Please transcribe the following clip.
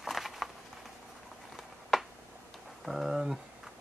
And